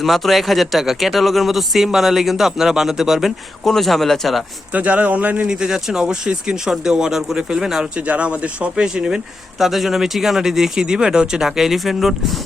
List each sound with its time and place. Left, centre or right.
0.0 s speech: centre
3.6 s speech: centre
4.7 s speech: right
5.5 s speech: centre
7.9 s speech: right
9.6 s speech: centre